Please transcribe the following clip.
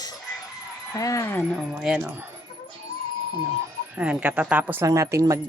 Ayan, oh, ayan, oh. Ano, ayan, katatapos lang natin.